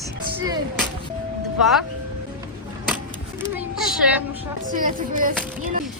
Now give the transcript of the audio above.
Trzy. Dwa. Trzy. Tyle tego jest.